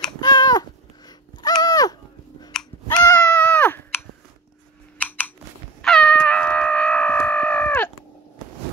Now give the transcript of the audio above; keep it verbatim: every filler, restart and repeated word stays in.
Ah! Ah! Ah! Ah!